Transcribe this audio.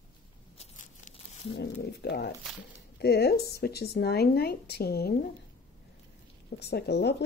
And then we've got this, which is 919. Looks like a lovely